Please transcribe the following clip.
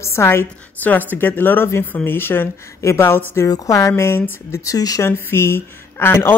Website so as to get a lot of information about the requirements, the tuition fee, and all.